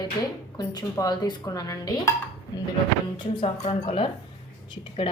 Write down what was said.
అయితే కొంచెం పాలు తీసుకున్నానండి. ఇందులో కొంచెం సాఫ్రాన్ కలర్ చిటికెడు.